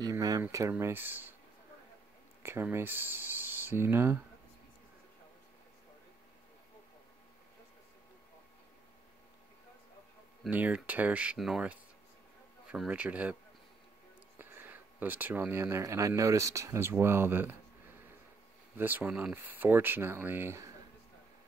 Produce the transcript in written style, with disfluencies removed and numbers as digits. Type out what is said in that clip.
Imam Kermesina. Near Tersh North from Richard Hipp. Those two on the end there. And I noticed as well that this one, unfortunately,